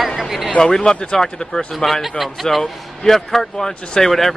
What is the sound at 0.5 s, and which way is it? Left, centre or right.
Speech, left.